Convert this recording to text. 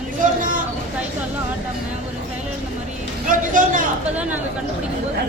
அவங்க கை கால்லாம் ஆட்டாமல் ஒரு செயலிழந்த மாதிரி. அப்போ தான் நாங்கள் கண்டுபிடிக்கும் போது.